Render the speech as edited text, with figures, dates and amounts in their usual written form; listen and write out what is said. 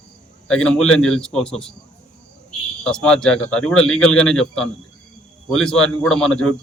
తగిన మూల్యం చెల్లించుకోవాల్సి వస్తుంది. తస్మాత్ జాగ్రత్త. అది కూడా లీగల్గానే చెప్తానండి. పోలీస్ వారిని కూడా మన